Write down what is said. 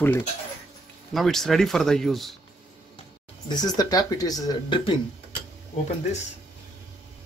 Fully. Now it's ready for the use. This is the tap, it is dripping. Open this.